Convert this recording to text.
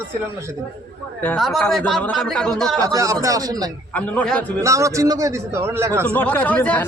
ছিলেন না সেদিন। আপনি আসেন নাই। না, আমরা চিহ্ন করে দিছি তো, ওখানে লেখা আছে।